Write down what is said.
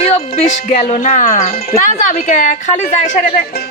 অভ্যেস গেল না। তা যাবি কে, খালি যাই সারে।